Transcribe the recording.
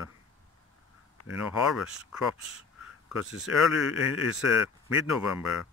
you know, harvest crops, because it's early, it's mid-November.